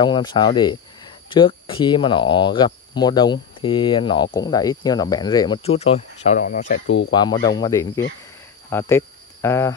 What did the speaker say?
Làm sao để trước khi mà nó gặp mùa đông thì nó cũng đã ít nhiều nó bén rễ một chút rồi, sau đó nó sẽ trụ qua mùa đông và đến cái Tết.